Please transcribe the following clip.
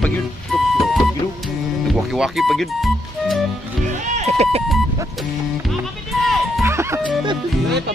Pag yun. Nagwaki-waki pag yun.